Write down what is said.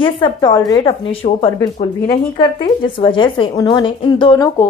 ये सब टॉलरेट अपने शो पर बिल्कुल भी नहीं करते, जिस वजह से उन्होंने इन दोनों को